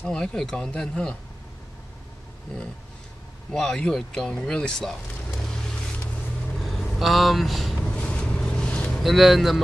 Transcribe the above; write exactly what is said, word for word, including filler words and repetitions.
Oh, I could have gone then, huh? Yeah. Wow, you are going really slow. Um, and then the.